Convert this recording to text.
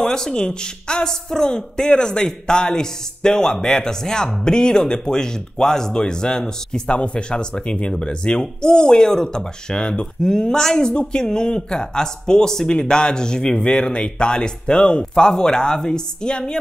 É o seguinte, as fronteiras da Itália estão abertas, reabriram depois de quase 2 anos que estavam fechadas para quem vinha do Brasil. O euro tá baixando, mais do que nunca as possibilidades de viver na Itália estão favoráveis e a minha